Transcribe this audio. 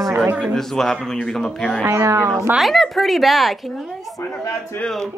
See, this is what happens when you become a parent. I know. You know? Mine are pretty bad. Can you guys see? Mine are bad too.